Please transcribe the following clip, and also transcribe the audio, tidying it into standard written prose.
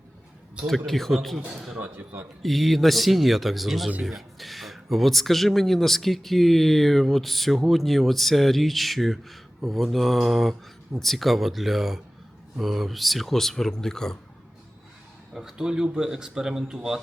Таких от сидератів, так. І насіння, я так зрозумів. І насіння, так. От скажи мені, наскільки от сьогодні оця річ, вона цікава для сільхозвиробника? Хто любить експериментувати,